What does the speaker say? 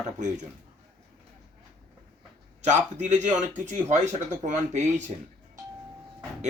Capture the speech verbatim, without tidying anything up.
প্রয়োজন। চাপ দিলে যে অনেক কিছুই হয় সেটা তো প্রমাণ পেয়েইছেন।